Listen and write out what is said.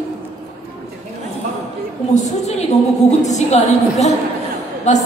어머, 수준이 너무 고급지신 거 아닙니까? 맞습니다.